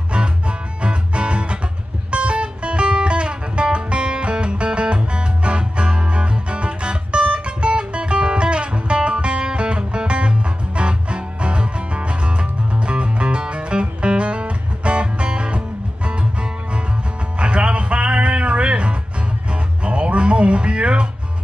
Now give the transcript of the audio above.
I drive a fire in a red automobile.